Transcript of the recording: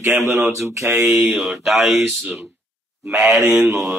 Gambling on 2K or Dice or Madden or